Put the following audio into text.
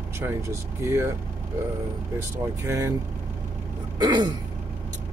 Changes gear best I can.